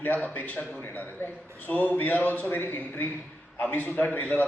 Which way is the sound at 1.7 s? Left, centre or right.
Left.